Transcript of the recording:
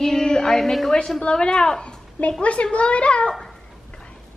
All right, make a wish and blow it out. Make a wish and blow it out. Go ahead.